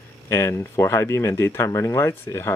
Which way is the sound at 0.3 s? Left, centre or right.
Left.